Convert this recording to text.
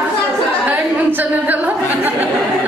Ay, muncha ne dela.